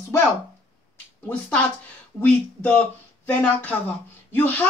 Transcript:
Well, we'll start with the vena cava. You have